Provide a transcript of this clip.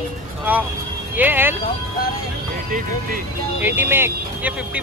हाँ, ये एल 80 50। 80 में एक, ये 50।